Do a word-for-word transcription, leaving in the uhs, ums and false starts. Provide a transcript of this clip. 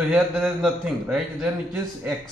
Here there is nothing, right? Then it is X.